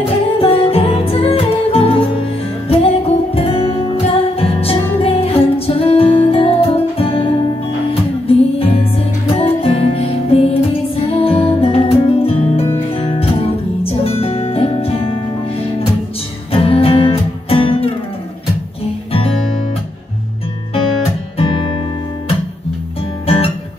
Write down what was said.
음악을 틀고 배고플까 준비한 저녁밥 네 생각에 미리 사놓은 편의점 내캔 맥주와 함께.